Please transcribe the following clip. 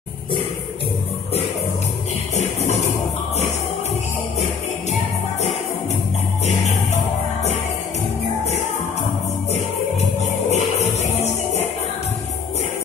(no speech)